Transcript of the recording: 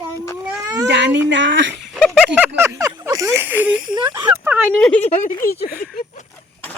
জানি না। কৃষ্ণ ফাইন হয়ে যাবে কিশোরী।